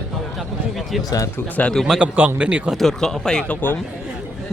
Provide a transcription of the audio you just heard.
สาธุสาธุมากับกล่องเด้อนี่ขอโทษขออภัยครับผม